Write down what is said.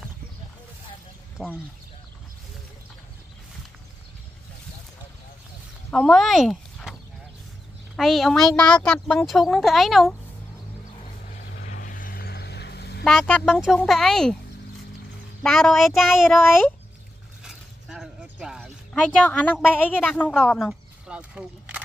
ចាអ៊ំអើយហើយអ៊ំឯងដើរកាត់បឹងឈូកហ្នឹងធ្វើអីនោះដើរកាត់បឹងឈូកធ្វើអីដើររកអីចាយរកអី ចាយ ហើយចុះអាហ្នឹងបេះអីគេដាក់ក្នុងដបហ្នឹង? ក្រោយឈូក។